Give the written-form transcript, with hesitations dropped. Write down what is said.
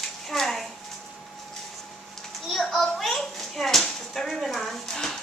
Okay. You open? Okay, put the ribbon on.